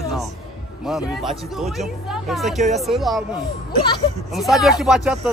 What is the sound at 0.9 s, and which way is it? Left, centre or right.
Speech, centre.